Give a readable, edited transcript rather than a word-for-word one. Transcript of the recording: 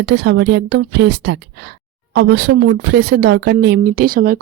যাতে সবারই একদম ফ্রেশ থাকে। অবশ্য মুড ফ্রেশের দরকার নেই, এমনিতেই সবাই।